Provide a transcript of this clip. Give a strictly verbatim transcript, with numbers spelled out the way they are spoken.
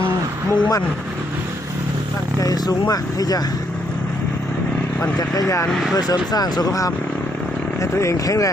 มุ่งมั่น ตั้งใจสูงมากที่จะ ปั่นจักรยานเพื่อเสริมสร้างสุขภาพ ให้ตัวเองแข็งแรง